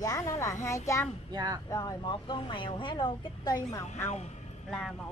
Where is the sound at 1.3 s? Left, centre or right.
Centre.